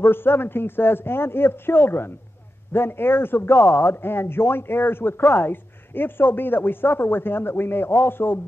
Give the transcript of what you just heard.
Verse 17 says, "And if children, then heirs of God and joint heirs with Christ, if so be that we suffer with him, that we may also